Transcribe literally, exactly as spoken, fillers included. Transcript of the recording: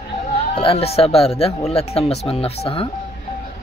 الآن لسه باردة ولا تلمس من نفسها.